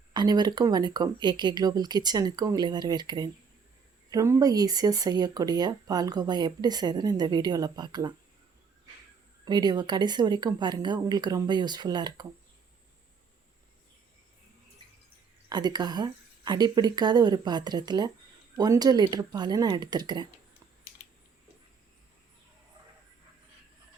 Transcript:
அனைவருக்கும் வணக்கம். AK global கிச்சனுக்கு உங்களை வரவேற்கிறேன். ரொம்ப ஈஸியாக செய்யக்கூடிய பால்கோவா எப்படி செய்கிறதுன்னு இந்த வீடியோவில் பார்க்கலாம். வீடியோவை கடைசி வரைக்கும் பாருங்கள், உங்களுக்கு ரொம்ப யூஸ்ஃபுல்லாக இருக்கும். அதுக்காக அடிப்பிடிக்காத ஒரு பாத்திரத்தில் 1.5 லிட்டர் பாலை நான் எடுத்துருக்கிறேன்.